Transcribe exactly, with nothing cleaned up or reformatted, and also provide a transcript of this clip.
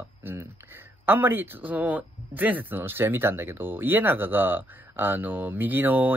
うん。あんまり、その、前節の試合見たんだけど、家長が、あの、右の